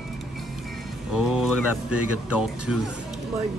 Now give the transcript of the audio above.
Oh, look at that big adult tooth. My